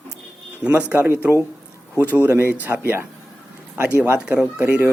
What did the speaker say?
નમસ્કાર મિત્રો, હું છું રમેશ છાપિયા. આજે વાત કરી રહ્યો.